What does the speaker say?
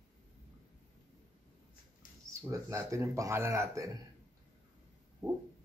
Sulat natin yung pangalan natin. Whoop.